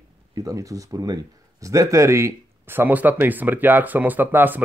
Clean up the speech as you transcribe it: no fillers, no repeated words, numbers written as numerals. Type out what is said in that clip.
Je tam něco ze spodu, není. Zde tedy samostatný smrťák, samostatná smrt.